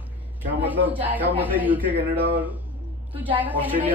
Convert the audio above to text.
क्या मतलब UK, Canada और तू जाएगा। ऑस्ट्रेलिया।